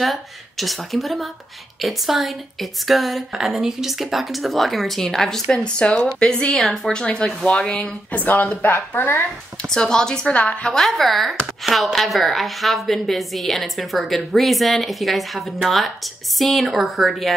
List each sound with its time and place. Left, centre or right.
0.0 s speech: centre
6.5 s speech: centre; by 8.5 s left
8.6 s speech: left
9.6 s a woman's voice: centre
10.7 s speech: centre